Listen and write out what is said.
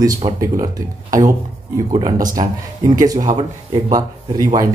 This particular thing. I hope you could understand. In case you haven't, एक बार rewind.